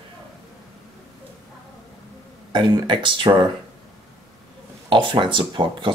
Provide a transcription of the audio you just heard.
Adding extra offline support, because